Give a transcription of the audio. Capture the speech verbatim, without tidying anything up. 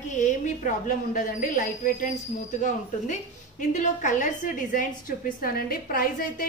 ఏమీ ప్రాబ్లం ఉండదండి. Light weight and smooth గా ఉంటుంది. ఇందులో కలర్స్, డిజైన్స్ చూపిస్తానండి. ప్రైస్ అయితే.